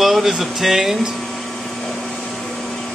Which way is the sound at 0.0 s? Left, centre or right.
Centre.